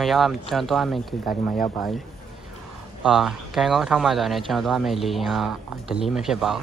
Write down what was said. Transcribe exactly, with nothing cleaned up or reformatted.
ရောက်ကျွန်တော်သွားမယ့် gate ကဒီမှာရောက်ပါပြီ။အာကံကောင်းထောက်မသွားနဲ့ကျွန်တော်သွားမယ့်လေယာဉ်က delay မဖြစ်ပါဘူး။